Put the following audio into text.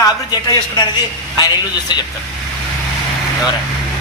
అభివృద్ధి ఎట్లా చేసుకున్నారనేది ఆయన ఇల్లు చూస్తే చెప్తారు ఎవరైనా.